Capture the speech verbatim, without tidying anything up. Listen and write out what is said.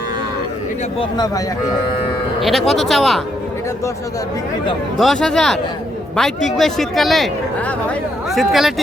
এটা বকনা ভাই একটা। এটা কত চাওয়া? এটা দশ হাজার বিক্রি দাম। দশ হাজার। ভাই, টিকবে শীতকালে? হ্যাঁ ভাই। শীতকালে।